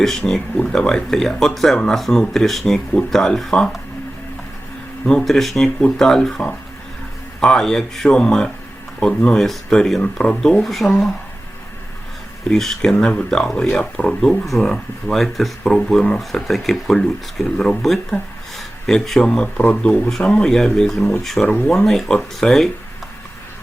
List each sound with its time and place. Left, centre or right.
0.0 s speech: centre
5.0 s speech: centre
12.5 s speech: centre
21.4 s speech: centre
21.7 s speech: centre